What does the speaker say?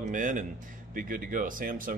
them in and be good to go. Samsung